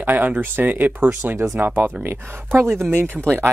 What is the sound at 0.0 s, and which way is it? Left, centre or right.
Speech, right.